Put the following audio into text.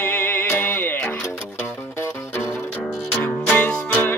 And whisper.